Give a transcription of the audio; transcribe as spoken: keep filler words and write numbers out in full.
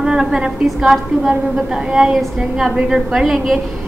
Of N F Ts cards के बारे में बताया है, ये स्टैकिंग आप रीड आउट कर लेंगे।